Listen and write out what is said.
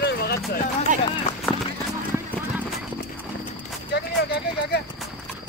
逆見ろ、逆逆。